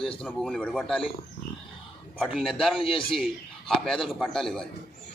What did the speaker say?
చేస్తున్న భూములు విడగొట్టాలి, వాటిని నిర్ధారణ చేసి ఆ పేదలకు పట్టాలు ఇవ్వాలి.